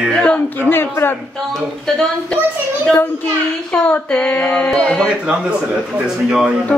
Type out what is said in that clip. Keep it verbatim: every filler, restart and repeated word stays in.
Don Qui, nu pratar Don Quijote. Och vad heter det andra stället? Det som jag gillar.